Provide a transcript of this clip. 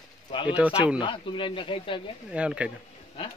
এটা হচ্ছে ওড়না। তুমি এখন খাই না। হ্যাঁ।